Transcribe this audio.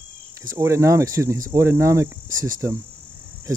His autonomic system has